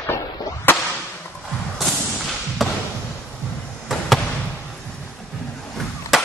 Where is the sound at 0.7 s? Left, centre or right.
Left.